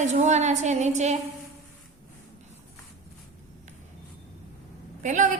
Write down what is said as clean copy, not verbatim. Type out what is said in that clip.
જોવાના છે નીચે. પહેલો.